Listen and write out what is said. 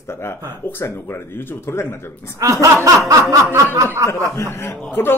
たら、奥さんに怒られて YouTube 撮れなくなっちゃうんです。だから子供